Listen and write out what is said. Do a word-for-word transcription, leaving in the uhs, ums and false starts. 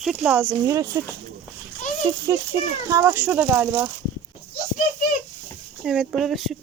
Süt lazım. Yürü süt. Süt süt süt. Ha bak şurada galiba. İşte süt. Evet, burada da süt.